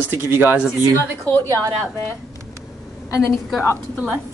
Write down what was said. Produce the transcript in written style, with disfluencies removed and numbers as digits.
Just to give you guys a view. You see like the courtyard out there, and then you could go up to the left.